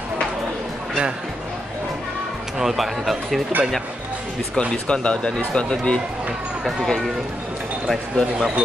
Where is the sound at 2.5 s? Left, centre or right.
Centre.